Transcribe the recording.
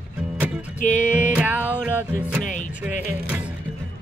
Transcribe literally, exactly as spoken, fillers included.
Get out of this matrix.